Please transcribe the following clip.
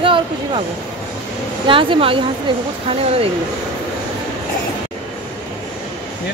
और कुछ ही मांगो। यहाँ से देखो, कुछ खाने वाला देख लो।